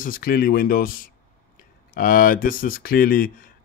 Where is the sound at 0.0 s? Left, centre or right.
Left.